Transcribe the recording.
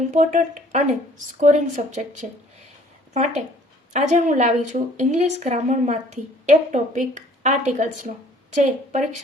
Important અને scoring subject છે. માટે આજે હું લાવી છું ઇંગ્લિશ ગ્રામરમાંથી એક ટોપિક આર્ટિકલ્સનો, જે પરીક્ષા.